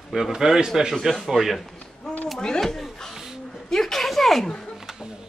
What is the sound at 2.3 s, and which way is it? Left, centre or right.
Speech, centre.